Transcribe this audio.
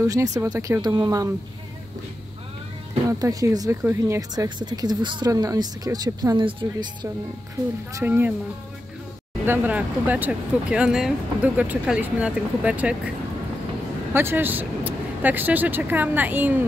Już nie chcę, bo takie w domu mam. No takich zwykłych nie chcę. Chcę taki dwustronny, on jest taki ocieplany z drugiej strony. Kurczę, nie ma. Dobra, kubeczek kupiony. Długo czekaliśmy na ten kubeczek. Chociaż tak szczerze czekałam na inny.